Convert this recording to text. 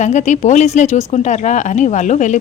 సంగతి పోలీసులే చూసుకుంటారా అని వాళ్ళు వెళ్ళి.